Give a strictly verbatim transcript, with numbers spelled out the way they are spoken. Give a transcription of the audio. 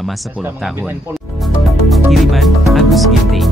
Selama sepuluh tahun. Kiriman, Agus Ginting.